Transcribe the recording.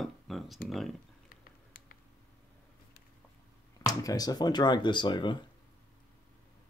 That's no. Okay, so if I drag this over,